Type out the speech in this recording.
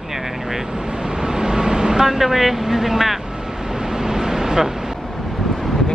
Yeah, anyway. On the way using map.